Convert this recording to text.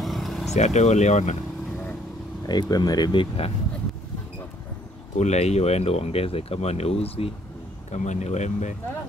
Si hata wewe uliona haikuwa imeharibika. Kula hiyo uende uongeze, kama ni uzi, kama ni wembe.